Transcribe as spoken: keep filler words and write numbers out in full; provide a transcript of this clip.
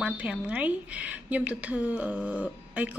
បានប្រាំថ្ងៃខ្ញុំទៅធ្វើអេកូ។